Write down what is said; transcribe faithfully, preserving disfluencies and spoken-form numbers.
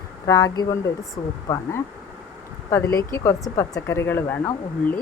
റാഗി കൊണ്ടൊരു സൂപ്പാണ്. അപ്പം അതിലേക്ക് കുറച്ച് പച്ചക്കറികൾ വേണം. ഉള്ളി.